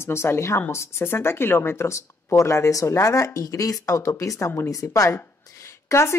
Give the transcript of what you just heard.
Nos alejamos 60 kilómetros por la desolada y gris autopista municipal. Casi